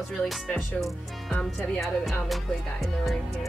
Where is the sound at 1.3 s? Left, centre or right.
Centre.